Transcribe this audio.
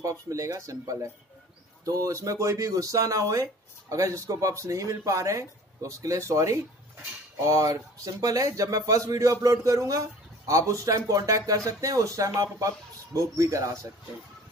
Pups मिलेगा, simple है। तो इसमें कोई भी गुस्सा ना होए, अगर जिसको पप्स नहीं मिल पा रहे हैं तो उसके लिए सॉरी। और सिंपल है, जब मैं first video upload करूंगा आप उस टाइम कांटेक्ट कर सकते हैं, उस टाइम आप पप्स बुक भी करा सकते हैं।